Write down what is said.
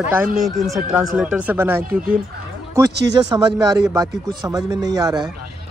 Time नहीं है कि इनसे ट्रांसलेटर से बनाएं, क्योंकि कुछ चीज़ें समझ में आ रही है, बाकी कुछ समझ में नहीं आ रहा है।